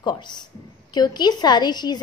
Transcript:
Course, क्योंकि सारी चीज़ें।